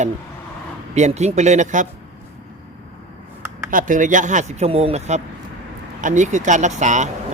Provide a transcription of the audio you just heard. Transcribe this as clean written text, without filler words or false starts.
เปลี่ยนทิ้งไปเลยนะครับ ถ้าถึงระยะ 50 ชั่วโมงนะครับ อันนี้คือการรักษา